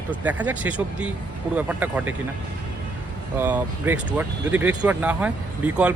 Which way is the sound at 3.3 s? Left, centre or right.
Centre.